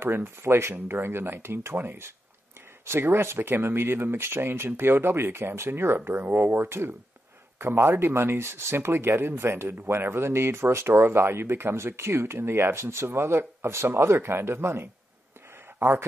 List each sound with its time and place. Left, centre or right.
0.0 s speech: right